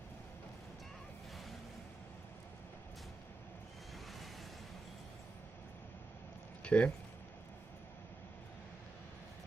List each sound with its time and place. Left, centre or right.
6.6 s speech: centre